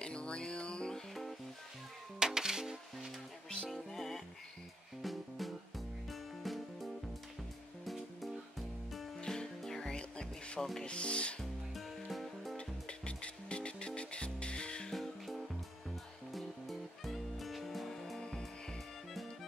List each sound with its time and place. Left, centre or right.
0.0 s music: left
2.1 s music: centre
3.7 s music: centre
9.2 s music: centre
9.9 s music: centre
10.6 s rub: centre
10.9 s speech: left
11.7 s music: centre
12.5 s music: left
15.0 s music: centre